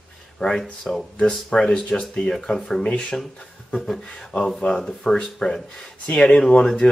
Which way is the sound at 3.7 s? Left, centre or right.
Centre.